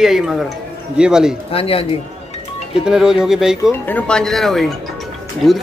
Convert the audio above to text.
है जी मगर। ये वाली? हाँ जी, हाँ जी। कितने रोज हो गए ब्याई को? इन्हों 5 दिन हो गए। दूध।